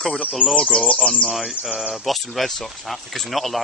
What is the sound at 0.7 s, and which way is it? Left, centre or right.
Speech, left.